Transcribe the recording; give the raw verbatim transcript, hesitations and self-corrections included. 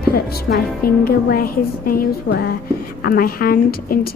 Put my finger where his nails were, and my hand into